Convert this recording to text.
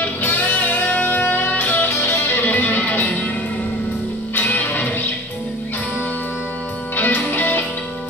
(no speech)